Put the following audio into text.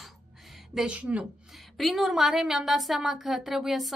Deci nu. Prin urmare, mi-am dat seama că trebuie să